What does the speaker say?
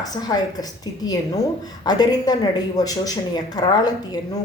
ಅಸಹಾಯಕ ಸ್ಥಿತಿಯನ್ನು, ಅದರಿಂದ ನಡೆಯುವ ಶೋಷಣೆಯ ಕರಾಳತೆಯನ್ನು.